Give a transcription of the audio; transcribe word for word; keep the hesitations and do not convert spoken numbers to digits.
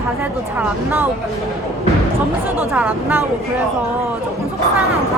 자세도 잘 안 나오고 점수도 잘 안 나오고 그래서 조금 속상한.